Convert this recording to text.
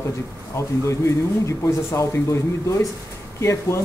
Alta em 2001, depois essa alta em 2002, que é quando